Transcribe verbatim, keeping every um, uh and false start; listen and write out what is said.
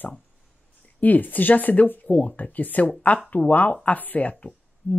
E se já se deu conta que seu atual afeto